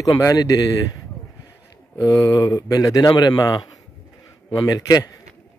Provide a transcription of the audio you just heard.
Kwamba yani de Ben Laden amrema Américain.